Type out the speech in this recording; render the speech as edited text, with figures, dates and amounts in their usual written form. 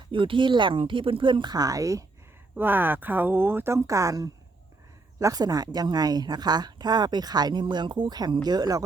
อยู่ที่แหล่งที่เพื่อนๆขาย ว่าเขาต้องการ ลักษณะยังไงนะคะ ถ้าไปขายในเมืองคู่แข่งเยอะเราก็